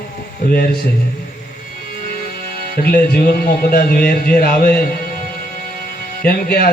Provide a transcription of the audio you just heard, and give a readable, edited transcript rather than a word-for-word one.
વેર છે. એટલે જીવનમાં કદાચ વેર ઝેર આવે, કેમ કે આ.